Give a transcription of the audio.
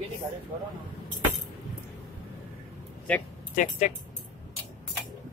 Ini gak ada suara. Cek, cek, cek.